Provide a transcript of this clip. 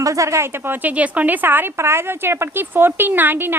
కంపల్సరిగా అయితే పర్చేజ్ చేసుకోండి. సారీ ప్రైస్ వచ్చేటప్పటికి 1499.